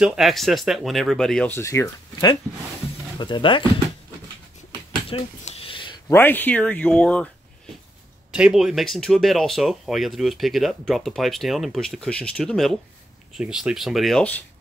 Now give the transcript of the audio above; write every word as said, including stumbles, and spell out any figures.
Still access that when everybody else is here. Okay, put that back. Okay. Right here, your table, it makes into a bed also. All you have to do is pick it up, drop the pipes down, and push the cushions to the middle so you can sleep somebody else.